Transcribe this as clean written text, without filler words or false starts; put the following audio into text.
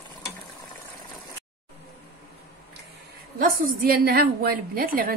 La sauce ديالنا ها هو البنات اللي.